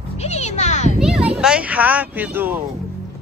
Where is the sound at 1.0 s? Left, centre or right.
Centre.